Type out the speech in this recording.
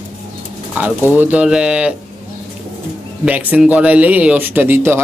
আর কবুতরে vaccine করাইলেই এই ওষুধটা দিতে হয়।